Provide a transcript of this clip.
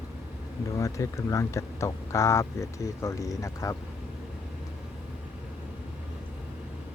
ดวงอาทิตย์กำลังจะตกครับอยู่ที่เกาหลีนะครับ